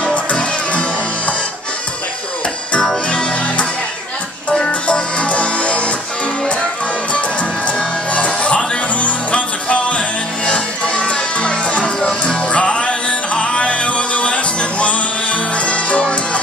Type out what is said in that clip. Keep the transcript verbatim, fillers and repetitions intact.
Hunter moon comes a-calling, rising high over the western wood.